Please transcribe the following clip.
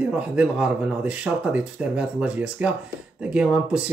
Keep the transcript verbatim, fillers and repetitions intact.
يروح ذي الغرب ذي الشرق غادي تفتر بات la J S K تاكي impossible.